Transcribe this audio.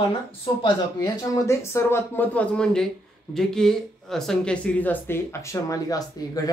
सोपा जातो. याच्यामध्ये सर्वात महत्त्वाचं म्हणजे जे की संख्या सिरीज असते, अक्षरमालिका असते, घड्याळ.